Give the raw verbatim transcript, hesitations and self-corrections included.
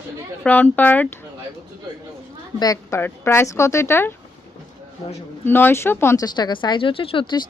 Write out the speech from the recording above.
Front part, back part. Price কত এটার? নয়শো পঞ্চাশ টাকা। সাইজ হচ্ছে ছত্রিশ।